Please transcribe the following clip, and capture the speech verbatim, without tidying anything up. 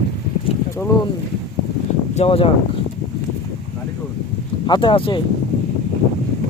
চলুন যাওয়া যাক। হাতে আছে।